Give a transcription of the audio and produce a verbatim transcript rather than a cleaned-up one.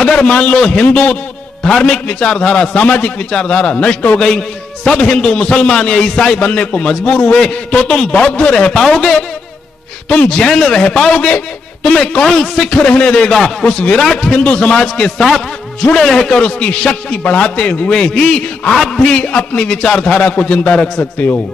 अगर मान लो हिंदू धार्मिक विचारधारा, सामाजिक विचारधारा नष्ट हो गई, सब हिंदू मुसलमान या ईसाई बनने को मजबूर हुए, तो तुम बौद्ध रह पाओगे? तुम जैन रह पाओगे? तुम्हें कौन सिख रहने देगा? उस विराट हिंदू समाज के साथ जुड़े रहकर उसकी शक्ति बढ़ाते हुए ही आप भी अपनी विचारधारा को जिंदा रख सकते हो।